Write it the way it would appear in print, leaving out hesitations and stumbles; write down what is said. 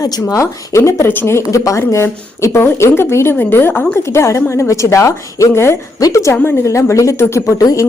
ஆச்சுமா, என்ன பிரச்சனை? இங்க பாருங்க, இப்போ எங்க வீடு வந்து அவங்க கிட்ட அடமானம் வச்சுதா எங்க வீட்டு ஜாமான்கள்லாம் வெளியில தூக்கி போட்டு.